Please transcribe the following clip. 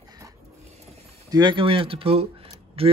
Do you reckon we have to put drill?